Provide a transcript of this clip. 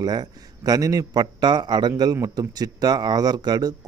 கணினி பட்டா, அடங்கல் மற்றும் சிட்டா, ஆதார் கார்டு.